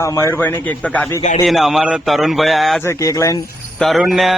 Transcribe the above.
મયુરભાઈની cake તો કાપી કાઢી ને અમારા તરુણભાઈ આયા છે કેક લઈને. તરુણને.